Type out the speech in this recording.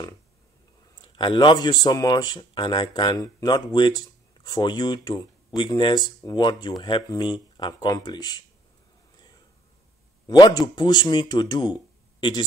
I love you so much and I cannot wait for you to witness what you helped me accomplish. What you push me to do, it is.